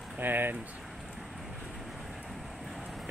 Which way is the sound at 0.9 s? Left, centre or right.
Centre.